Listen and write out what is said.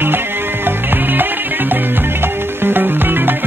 (no speech)